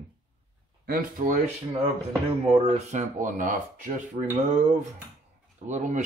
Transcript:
Installation of the new motor is simple enough. Just remove the little